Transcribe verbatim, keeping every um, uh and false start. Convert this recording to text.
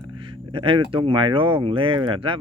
ไอ้ตรงหมายร่องเลยเวลารับ